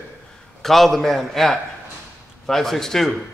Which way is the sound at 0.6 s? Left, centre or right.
Centre.